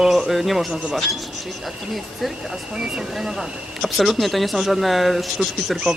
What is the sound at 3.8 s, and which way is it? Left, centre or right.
Speech, centre.